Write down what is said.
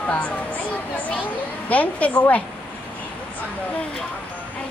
Then take away.